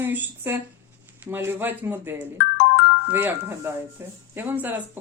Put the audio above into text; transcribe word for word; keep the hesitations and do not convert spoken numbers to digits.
Що це малювати моделі. Ви як гадаєте? Я вам зараз